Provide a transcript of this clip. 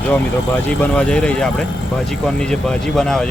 જો મિત્રો, ભાજી બનવા જઈ રહી છે. આપણે ભાજી કોનની જે ભાજી બનાવે છે.